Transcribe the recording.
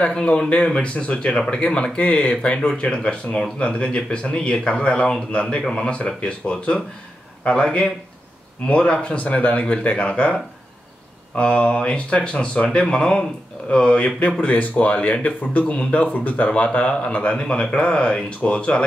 రకంగా ఉండే మెడిసిన్స్ వచ్చేటప్పటికి మనకి ఫైండ్ అవుట్ చేయడం కష్టంగా ఉంటుంది. అందుకని చెప్పేసి ఈ కలర్ ఎలా ఉంటుంది అంటే ఇక్కడ మనం సెలెక్ట్ చేసుకోవచ్చు. అలాగే మోర్ ఆప్షన్స్ అనే దానికి వెళ్తే కనుక ఇన్స్ట్రక్షన్స్ అంటే మనం ఎప్పుడెప్పుడు వేసుకోవాలి అంటే ఫుడ్కు ముందా ఫుడ్ తర్వాత అన్నదాన్ని మనం ఇక్కడ ఎంచుకోవచ్చు. అలాగే.